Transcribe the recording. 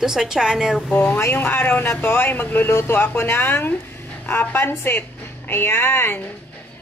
Sa channel ko. Ngayong araw na to ay magluluto ako ng pansit. Ayan.